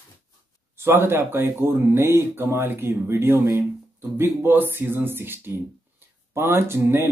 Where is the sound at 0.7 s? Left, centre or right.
Right.